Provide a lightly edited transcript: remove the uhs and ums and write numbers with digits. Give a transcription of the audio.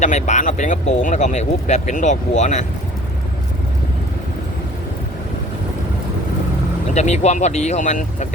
จะไม่บานมาเป็นกระโปรงแล้วก็ไม่ฮุบแบบเป็นดอกบัวนะ มันจะมีความพอดีของมัน